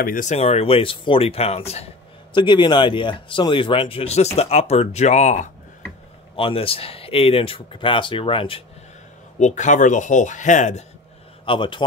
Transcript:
This thing already weighs 40 pounds. To give you an idea, some of these wrenches, just the upper jaw on this 8-inch capacity wrench will cover the whole head of a